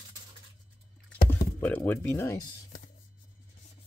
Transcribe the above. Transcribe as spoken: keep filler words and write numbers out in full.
But it would be nice.